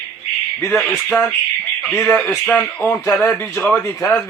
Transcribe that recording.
Bir de üstten 10 TL 1 GB internet.